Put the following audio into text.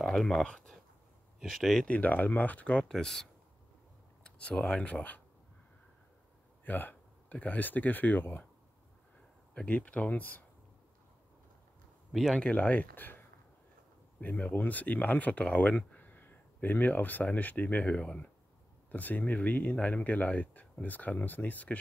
Allmacht. Ihr steht in der Allmacht Gottes. So einfach. Ja, der geistige Führer. Er gibt uns wie ein Geleit, wenn wir uns ihm anvertrauen, wenn wir auf seine Stimme hören. Dann sind wir wie in einem Geleit und es kann uns nichts geschehen.